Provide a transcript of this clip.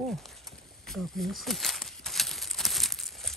ดอกนี้สิ